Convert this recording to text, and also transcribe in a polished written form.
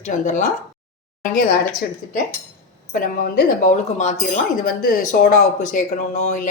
வந்துடலாம். இதை அரைச்சி எடுத்துட்டு இப்போ நம்ம வந்து இந்த பவுலுக்கு மாற்றிடலாம். இது வந்து சோடா உப்பு சேர்க்கணுன்னோ இல்லை.